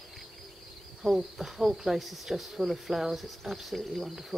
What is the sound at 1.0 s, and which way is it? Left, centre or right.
Speech, centre.